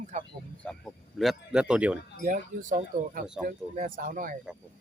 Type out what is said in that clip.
ครับผม สามผมเหลือตัวเดียวนี่ เหลืออยู่สองตัวครับ เหลือสองตัว แม่สาวน้อย ครับผม